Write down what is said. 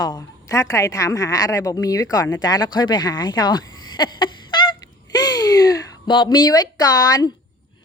ถ้าใครถามหาอะไรบอกมีไว้ก่อนนะจ๊ะ แล้วค่อยไปหาให้เขา บอกมีไว้ก่อน